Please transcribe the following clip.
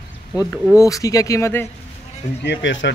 वो उसकी क्या कीमत है? उनकी है 65।